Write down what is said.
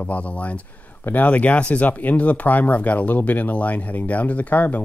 Of all the lines. But now the gas is up into the primer. I've got a little bit in the line heading down to the carb, and